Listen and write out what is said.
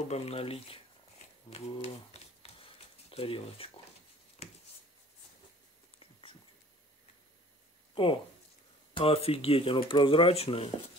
Пробуем налить в тарелочку. Чуть-чуть. О, офигеть, оно прозрачное.